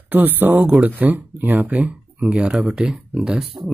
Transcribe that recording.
तो 100 गुणित यहाँ पे 11/10।